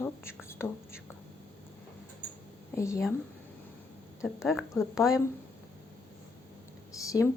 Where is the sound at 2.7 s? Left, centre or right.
Centre.